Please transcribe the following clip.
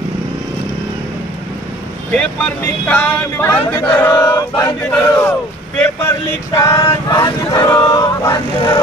Paper leak કાંડ બંધ કરો, બંધ કરો. પેપર લીક કાંડ બંધ કરો, બંધ કરો.